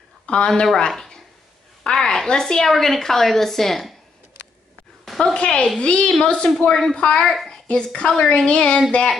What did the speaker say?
on the right. All right, let's see how we're going to color this in. Okay, the most important part is coloring in that